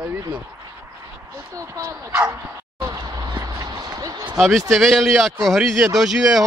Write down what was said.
Aj vidno. Aby ste vedeli, ako hryzie do živého.